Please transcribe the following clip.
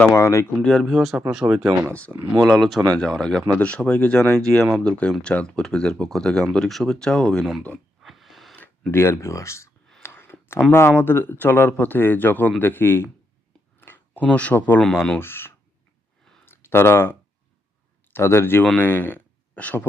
আসসালামু আলাইকুম dear viewers, আপনারা সবাই কেমন আছেন? মূল আলোচনায় যাওয়ার আগে আপনাদের সবাইকে জানাই জিএম আব্দুল কাইয়ুম চাঁদপুর পেজের পক্ষ থেকে আন্তরিক শুভেচ্ছা ও অভিনন্দন। ডিয়ার ভিউয়ার্স, আমরা আমাদের চলার পথে যখন দেখি কোনো সফল মানুষ, তারা তাদের জীবনে সফল।